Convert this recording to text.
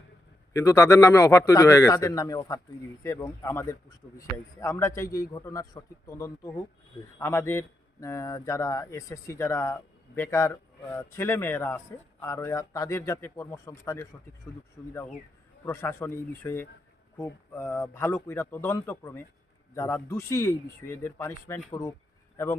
কিন্তু তাদের নামে অফার তৈরি হয়ে গেছে। তাদের নামে অফার তৈরি হয়েছে এবং আমাদের পোস্ট অফিসে আইছে। আমরা চাই যে এই ঘটনার সঠিক তদন্ত হোক। আমাদের যারা এসএসসি, যারা বেকার ছেলে মেয়েরা আছে, আর তাদের যাতে কর্মসংস্থানের সঠিক সুযোগ সুবিধা হোক, প্রশাসন এই বিষয়ে খুব ভালো কইরা তদন্তক্রমে যারা দোষী এই বিষয়ে এদের পানিশমেন্ট করুক। এবং